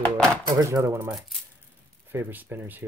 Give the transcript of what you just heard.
Oh, here's another one of my favorite spinners here.